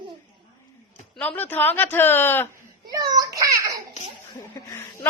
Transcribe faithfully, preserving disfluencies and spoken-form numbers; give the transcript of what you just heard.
นมหรือท้องคะเธอ ลูกค่ะ